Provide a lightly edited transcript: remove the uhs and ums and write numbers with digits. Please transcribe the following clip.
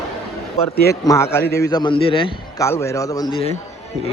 वरती एक महाकाली देवीचं मंदिर आहे, काल भैरवाचं मंदिर आहे.